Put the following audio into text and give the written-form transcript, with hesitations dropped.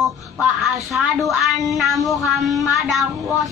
Wa asyhadu anna Muhammadar.